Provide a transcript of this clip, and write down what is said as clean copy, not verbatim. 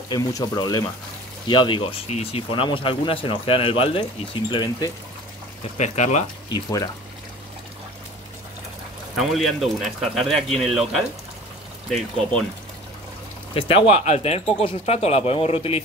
Es mucho problema. Y ya os digo, si sifonamos alguna se nos queda en el balde y simplemente es pescarla y fuera. Estamos liando una esta tarde aquí en el local del copón. Este agua, al tener poco sustrato, la podemos reutilizar.